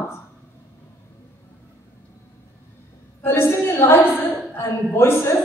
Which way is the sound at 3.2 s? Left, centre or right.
Left.